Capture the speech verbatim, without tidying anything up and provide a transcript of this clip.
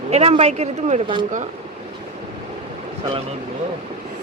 এরম বাইকের তুমি এটা ভাঙ্গ। চালানো উঠবো।